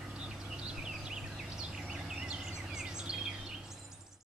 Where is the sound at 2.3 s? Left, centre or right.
Centre.